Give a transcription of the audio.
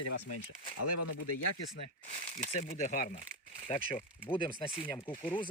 Разів менше. Але воно буде якісне і все буде гарно. Так що будемо з насінням кукурузи.